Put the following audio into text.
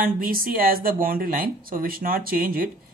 And BC as the boundary line, so we should not change it.